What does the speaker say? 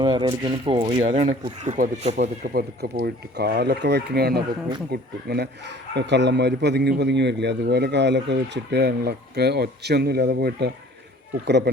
വേറെ എവിടേക്കെങ്കിലും പോയാലാണ് കുട്ടു പതുക്കെ പതുക്കെ പതുക്കെ പോയിട്ട് കാലൊക്കെ വെക്കണ കണ്ടപ്പോൾ കുട്ടു ഇങ്ങനെ കള്ളന്മാർ പതുങ്ങി പതുങ്ങി വരില്ലേ, അതുപോലെ കാലൊക്കെ വെച്ചിട്ട് ഞങ്ങളൊക്കെ ഒച്ചയൊന്നുമില്ലാതെ പോയിട്ട് ഉക്രപ്പൻ.